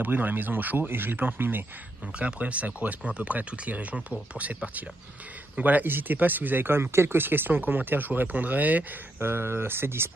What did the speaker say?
Dans la maison au chaud et je les plante mi-mai. Donc là, après, ça correspond à peu près à toutes les régions pour cette partie-là. Donc voilà, n'hésitez pas si vous avez quand même quelques questions en commentaire, je vous répondrai. C'est dispo.